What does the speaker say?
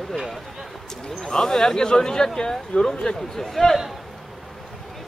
Abi herkes oynayacak ya. Yorulmayacak kimse.